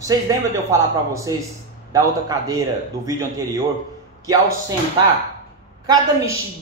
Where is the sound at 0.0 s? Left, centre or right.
Centre.